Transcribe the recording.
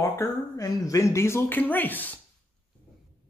Walker and Vin Diesel can race.